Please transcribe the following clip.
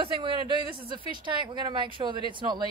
First thing we're going to do, this is a fish tank. We're going to make sure that it's not leaking.